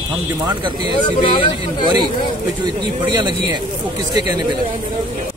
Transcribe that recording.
हम डिमांड करते हैं सीबीआई इंक्वायरी, तो जो इतनी फड़ियां लगी हैं वो किसके कहने पे लगी?